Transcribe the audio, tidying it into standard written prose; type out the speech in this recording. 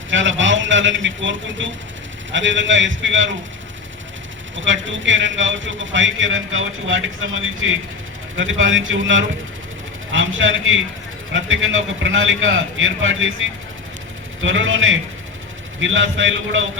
చాలా బాగుండాలని మీకు కోరుకుంటూ, అదేవిధంగా ఎస్పీ గారు ఒక 2K run కావచ్చు, ఒక 5K run కావచ్చు, వాటికి సంబంధించి ప్రతిపాదించి ఉన్నారు. ఆ అంశానికి ప్రత్యేకంగా ఒక ప్రణాళిక ఏర్పాటు చేసి త్వరలోనే జిల్లా స్థాయిలో కూడా ఒక